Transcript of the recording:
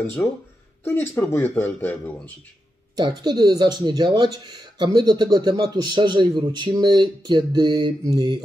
Orange'u, to niech spróbuje to LTE wyłączyć. Tak, wtedy zacznie działać, a my do tego tematu szerzej wrócimy, kiedy